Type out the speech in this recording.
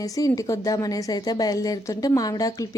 ఇంటికి వద్దామనేసి అయితే బయలుదేరుతుంటే మామిడాకులు.